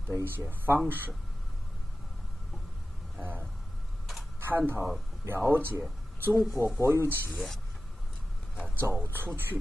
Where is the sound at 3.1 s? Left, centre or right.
Right.